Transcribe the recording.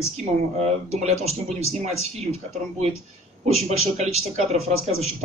С Кимом думали о том, что мы будем снимать фильм, в котором будет очень большое количество кадров, рассказывающих.